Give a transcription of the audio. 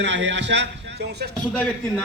आहे. अशा 64 सुद्धा व्यक्तींना.